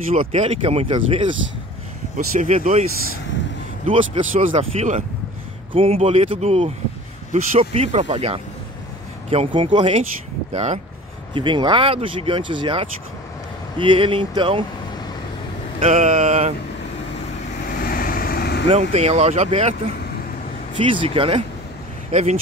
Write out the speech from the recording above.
De lotérica, muitas vezes, você vê duas pessoas da fila com um boleto do Shopee para pagar, que é um concorrente, tá? Que vem lá do gigante asiático, e ele então não tem a loja aberta, física, né? É 20.